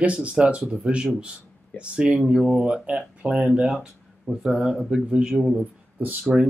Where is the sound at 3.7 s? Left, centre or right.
Centre.